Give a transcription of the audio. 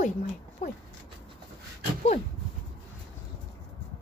Пой, Майк, пой. Пой.